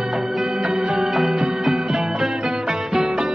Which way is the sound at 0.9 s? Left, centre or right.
Centre.